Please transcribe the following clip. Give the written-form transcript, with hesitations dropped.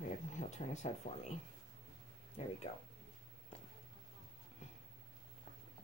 He'll turn his head for me. There we go.